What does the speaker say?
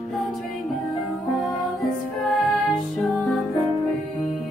And renewal is fresh on the breeze.